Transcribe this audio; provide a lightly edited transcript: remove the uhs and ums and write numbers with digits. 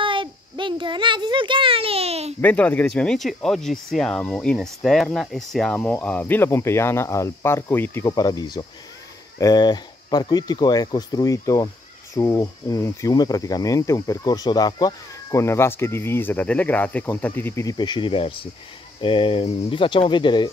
E bentornati sul canale! Bentornati carissimi amici, oggi siamo in esterna e siamo a Villa Pompeiana al Parco Ittico Paradiso. Parco Ittico è costruito su un fiume praticamente, un percorso d'acqua con vasche divise da delle grate con tanti tipi di pesci diversi. Vi facciamo vedere